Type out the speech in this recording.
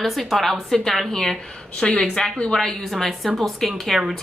Honestly thought I would sit down here, show you exactly what I use in my simple skincare routine.